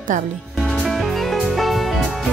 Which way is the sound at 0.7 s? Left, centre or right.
Centre.